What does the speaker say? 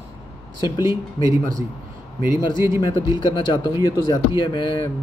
Simply मेरी मर्ज़ी, मेरी मर्ज़ी है जी, मैं तब्दील करना चाहता हूँ, ये तो ज़्यादती है, मैं।